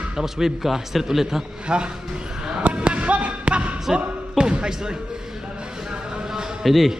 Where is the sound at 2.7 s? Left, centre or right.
Right.